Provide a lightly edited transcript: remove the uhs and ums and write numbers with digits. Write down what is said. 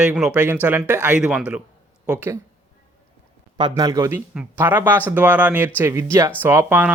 ఉపయోగించాలంటే 500. Okay. 14వది, పరభాష ద్వారా నేర్చే విద్య సోపాన.